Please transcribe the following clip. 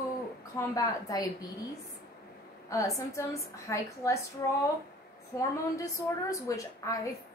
Combat diabetes symptoms, high cholesterol, hormone disorders, which I